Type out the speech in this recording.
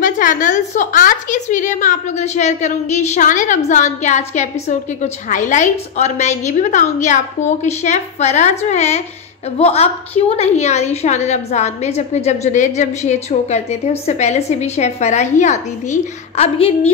My channel. सो आज की इस वीडियो में आप लोगों से शेयर करूंगी शान रमज़ान के आज के एपिसोड के कुछ हाइलाइट्स, और मैं ये भी बताऊंगी आपको कि शेफ़ फ़राह जो है वो अब क्यों नहीं आ रही शान रमज़ान में, जबकि जब जुनैद जमशेद शो करते थे उससे पहले से भी शेफ़ फ़राह ही आती थी। अब ये न्यू